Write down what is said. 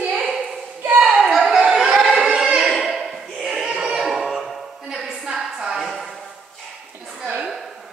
You. Go! Go, go, go! Yeah, go on. Then it'll be snack time. Let's go.